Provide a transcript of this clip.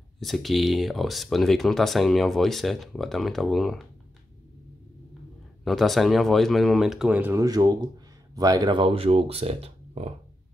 Esse aqui, ó, vocês podem ver que não tá saindo minha voz, certo? Vou até aumentar o volume. Não tá saindo minha voz, mas no momento que eu entro no jogo, vai gravar o jogo, certo? Ó.